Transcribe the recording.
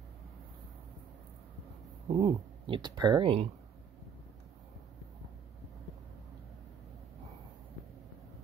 Ooh, it's purring.